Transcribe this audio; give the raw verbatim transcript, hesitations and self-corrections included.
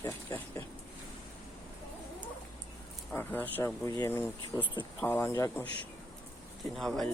Gel gel gel. Arkadaşlar, bu yemin kilosu pahalanacakmış. Dün haber.